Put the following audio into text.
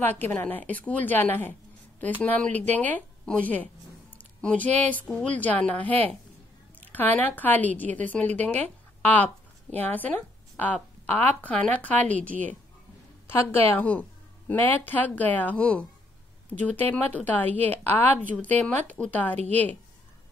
वाक्य बनाना है। स्कूल जाना है तो इसमें हम लिख देंगे मुझे, मुझे स्कूल जाना है। खाना खा लीजिए, तो इसमें लिख देंगे आप, यहाँ से ना आप खाना खा लीजिए। थक गया हूँ, मैं थक गया हूँ। जूते मत उतारिए, आप जूते मत उतारिए।